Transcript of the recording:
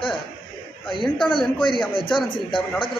Internal enquiry அவங்க ஹெச்ஆர்என்சியில் நடக்கிறது.